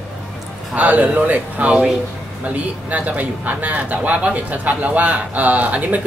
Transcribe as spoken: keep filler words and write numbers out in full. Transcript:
อ่าเหลือโรเล็กเพา มะลิน่าจะไปอยู่ part หน้า แต่ว่าก็เห็นชัดๆแล้วว่าเอ่ออันนี้มันคือ